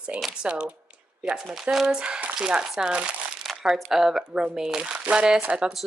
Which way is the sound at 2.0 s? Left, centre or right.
Right.